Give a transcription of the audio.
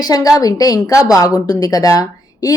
విశేషంగా వింటే ఇంకా బాగుంటుంది కదా. ఈ